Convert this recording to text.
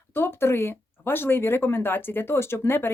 Топ-3 важливі рекомендації для того, щоб не